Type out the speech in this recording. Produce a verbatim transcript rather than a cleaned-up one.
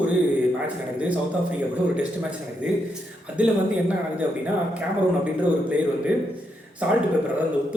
ஒரு மேட்ச் நடக்குது. South Africa கூட ஒரு டெஸ்ட் மேட்ச் நடக்குது. அதில் வந்து என்ன ஆகுது அப்படின்னா, கேமரூன் அப்படின்ற ஒரு பிளேயர் வந்து சால்ட் பெப்பர், அதாவது அந்த உப்பு.